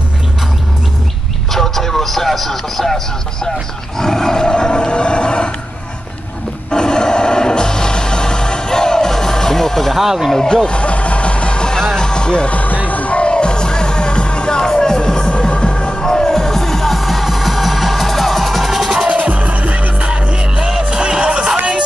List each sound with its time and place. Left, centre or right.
1.5 s a sound: centre
3.9 s roar: centre
6.7 s music: centre
9.9 s speech: centre
10.3 s music: centre
12.8 s music: left
16.0 s music: centre
19.0 s music: right
20.5 s music: centre